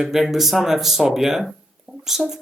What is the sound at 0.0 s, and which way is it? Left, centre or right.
Speech, centre.